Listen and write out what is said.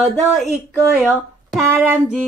도 있고요. 다람쥐.